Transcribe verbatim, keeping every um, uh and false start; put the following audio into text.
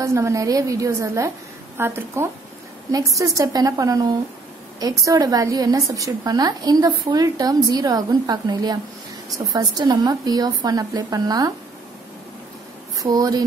நம்ம நிறைய வீடியோஸ் அதில் பார்த்துருக்கோம். நெக்ஸ்ட் ஸ்டெப் என்ன பண்ணணும்? எக்ஸோட வேல்யூ என்ன சப்ஸ்டியூட் பண்ணால் இந்த full term zero ஆகும்னு பார்க்கணும் இல்லையா? ஸோ ஃபர்ஸ்ட் நம்ம P of one apply பண்ணலாம். ஃபோர்.